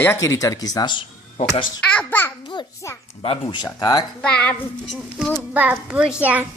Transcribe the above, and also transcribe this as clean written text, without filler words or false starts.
Jakie literki znasz? Pokaż. A babusia. Babusia, tak? Babusia.